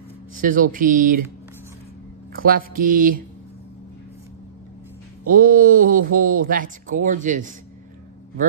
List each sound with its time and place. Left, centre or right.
0.4 s speech: right
2.3 s speech: right
5.3 s speech: right